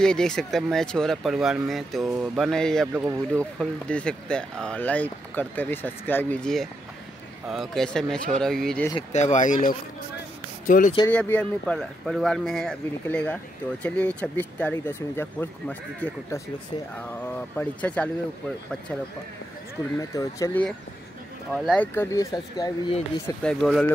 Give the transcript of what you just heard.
ये देख सकते हैं मैच हो रहा है परिवार में, तो बने रहिए आप लोग को वीडियो फुल दे सकते हैं और लाइक करते रहिए, सब्सक्राइब कीजिए। और कैसे मैच हो रहा है ये देख सकते हैं भाई लोग। चलो चलिए अभी हमें परिवार में है, अभी निकलेगा। तो चलिए 26 तारीख 10वीं तक बहुत मस्ती की कोटा से और परीक्षा चालू है ऊपर बच्चा लोग का स्कूल में। तो चलिए और लाइक करिए, सब्सक्राइब कीजिए, देख सकता है बॉलर।